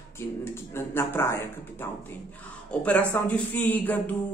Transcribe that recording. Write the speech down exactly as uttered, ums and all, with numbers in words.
Que, que na praia, capital tem. Operação de fígado.